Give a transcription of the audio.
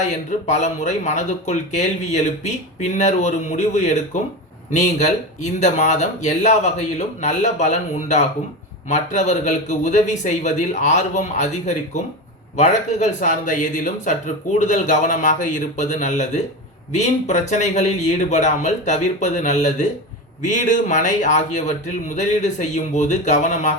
என்று பல முறை மனதுக்குள் கேள்வி எழுப்பி பின்னர் ஒரு முடிவு எடுக்கும் நீங்கள் இந்த மாதம் எல்லா வகையிலும் நல்ல பலன் உண்டாகும். மற்றவர்களுக்கு உதவி செய்வதில் ஆர்வம் அதிகரிக்கும். வழக்குகள் சார்ந்த எதிலும் சற்று கூடுதல் கவனமாக இருப்பது நல்லது. வீண் பிரச்சனைகளில் ஈடுபடாமல் தவிர்ப்பது நல்லது. வீடு, மனை ஆகியவற்றில் முதலீடு செய்யும் போது கவனமாக.